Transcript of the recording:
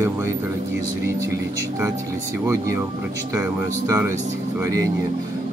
Мои дорогие зрители и читатели, сегодня я вам прочитаю мое старое стихотворение.